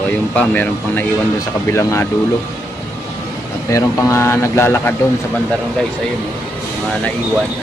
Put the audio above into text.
Ayun pa, meron pang naiwan doon sa kabilang dulo. At meron pang naglalakad doon sa bandaron guys. Ayun, mga naiwan.